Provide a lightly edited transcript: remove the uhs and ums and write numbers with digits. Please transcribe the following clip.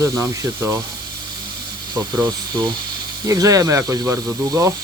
Nam się to po prostu nie grzejemy jakoś bardzo długo.